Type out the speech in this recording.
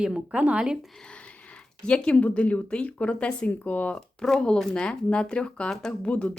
Каналі. Яким буде лютий, коротесенько про головне на трьох картах буду.